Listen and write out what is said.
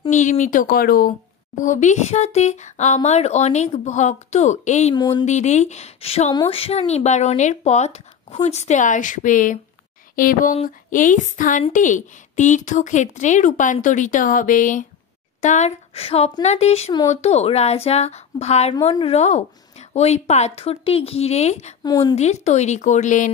নির্মিত করো। ভবিষ্যতে আমার অনেক ভক্ত এই মন্দিরেই সমস্যা নিবারণের পথ খুঁজতে আসবে এবং এই স্থানটি তীর্থক্ষেত্রে রূপান্তরিত হবে। তার স্বপ্নাদেশ মতো রাজা ভারমন রাও ওই পাথরটি ঘিরে মন্দির তৈরি করলেন।